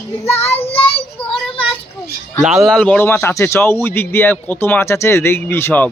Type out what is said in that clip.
লাল লাল বড় মাছ কই? লাল লাল বড় মাছ আছে, চ ওই দিক দিয়ে কত মাছ আছে দেখবি সব।